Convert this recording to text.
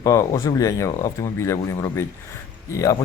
Оживлення автомобіля будемо робити. А